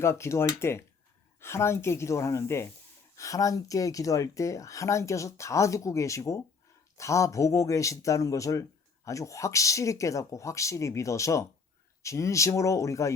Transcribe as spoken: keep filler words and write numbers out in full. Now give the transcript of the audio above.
우리가 기도할 때 하나님께 기도를 하는데 하나님께 기도할 때 하나님께서 다 듣고 계시고 다 보고 계신다는 것을 아주 확실히 깨닫고 확실히 믿어서 진심으로 우리가.